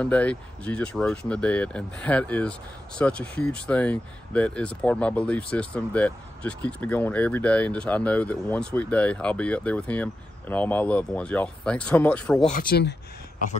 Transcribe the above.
Sunday, Jesus rose from the dead, and that is such a huge thing that is a part of my belief system that just keeps me going every day. And just I know that one sweet day I'll be up there with him and all my loved ones. Y'all, thanks so much for watching. I